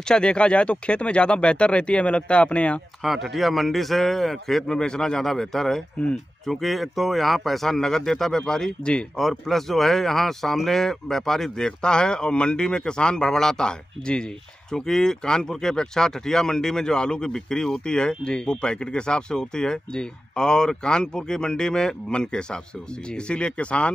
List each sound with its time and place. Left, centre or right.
0.1 s speech: centre
3.0 s a man's voice: centre